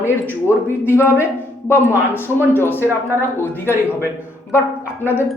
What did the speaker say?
জোর বৃদ্ধি পাবে বা মান সম্মান যশের আপনারা অধিকারী হবেন বা আপনাদের।